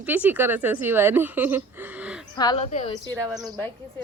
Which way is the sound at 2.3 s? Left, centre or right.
Centre.